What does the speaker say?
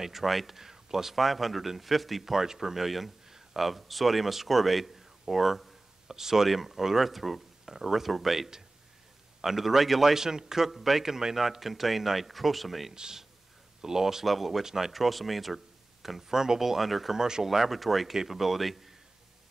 Nitrite plus 550 parts per million of sodium ascorbate or sodium erythorbate. Under the regulation, cooked bacon may not contain nitrosamines. The lowest level at which nitrosamines are confirmable under commercial laboratory capability.